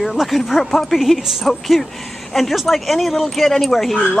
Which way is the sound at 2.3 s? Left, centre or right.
Centre.